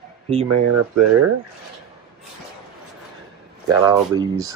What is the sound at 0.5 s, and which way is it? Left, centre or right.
Speech, right.